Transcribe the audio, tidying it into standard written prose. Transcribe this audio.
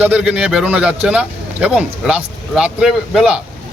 বাচ্চাদেরকে নিয়ে বেরোনো যাচ্ছে না এবং রাত্রেবেলা।